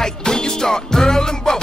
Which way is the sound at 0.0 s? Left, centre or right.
Centre.